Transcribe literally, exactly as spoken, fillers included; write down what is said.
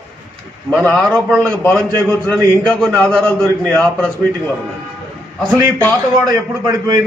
మన ఆరోపణలకు బలం చేకూర్చడానికి ఇంకా కొన్ని ఆధారాలు దొరికినాయి ఆ ప్రెస్ మీటింగ్ వలన. అసలు ఈ పాత గోడ ఎప్పుడు పడిపోయింది?